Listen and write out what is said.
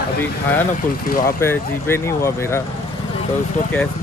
अभी खाया ना कुल्फी, वहाँ पे जीपे नहीं हुआ मेरा, तो उसको कैश।